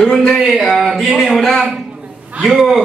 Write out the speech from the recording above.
तुरुन्तै दिने हुँदा यो।